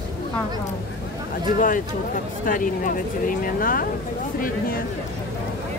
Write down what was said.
Ага. Одеваются вот как старинные в эти времена, средние.